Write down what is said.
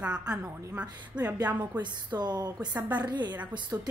Anonima. Noi abbiamo questa barriera, questo